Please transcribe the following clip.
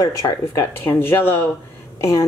Chart. We've got Tangelo and